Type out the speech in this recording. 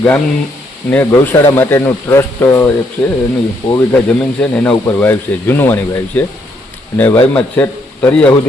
ગામને ગૌશાળા માટેનું ટ્રસ્ટ એક છે, એની 100 વીઘા જમીન છે ને એના ઉપર વાવ છે, જૂનવાણી વાવ છે. અને વાવમાં છેક તરિયા સુધી.